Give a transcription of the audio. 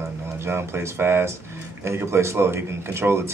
John plays fast, and he can play slow. He can control the